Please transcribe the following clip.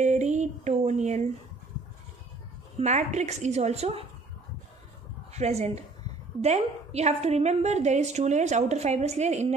Peritoneal matrix is also present. Then you have to remember there is two layers, outer fibrous layer, inner.